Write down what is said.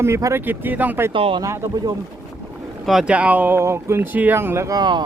มีภารกิจที่ต้องไปต่อนะท่านผู้ชม ก็จะเอากุนเชียงแล้วก็